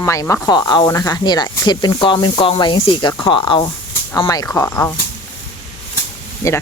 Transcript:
ไม้มาเคาะเอานะคะ นี่แหละ เฮ็ดเป็นกองเป็นกองไว้จั่งซี้ก็เคาะเอา เอาไม้เคาะเอา นี่แหละ